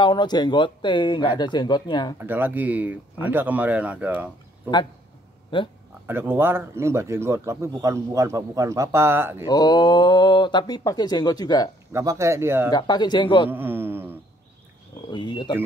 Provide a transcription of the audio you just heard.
Ono jenggote, nggak ada jenggotnya. Ada lagi, ada kemarin ada. Tuh. Ada keluar, ini Mbah Jenggot, tapi bukan bapak gitu. Oh, tapi pakai jenggot juga? Nggak pakai dia. Nggak pakai jenggot. Oh iya, tapi.